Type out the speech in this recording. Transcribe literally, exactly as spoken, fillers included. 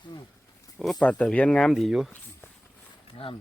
โอ้ปลาตะเพียนงามดีอยู่ งาม